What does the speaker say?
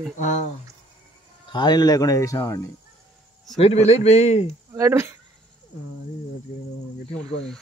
ఖాళీలు లేకుండా చేసినావాడిని. Light B, light B. Light. గట్టిగా పట్టుకోని.